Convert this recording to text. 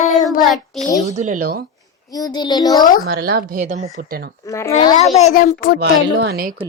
బట్టి యూదులలో యూదులలో మరలా భేదము పుట్టెను. మరలా భేదం పుట్టెను. వారిలో అనేకులు.